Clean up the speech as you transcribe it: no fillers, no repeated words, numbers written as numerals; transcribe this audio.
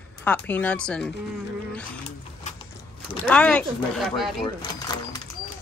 Hot peanuts and... All right. She's making a break for it.